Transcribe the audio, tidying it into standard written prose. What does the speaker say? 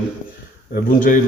Bunca yıl.